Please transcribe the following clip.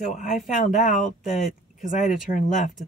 So I found out that, because I had to turn left at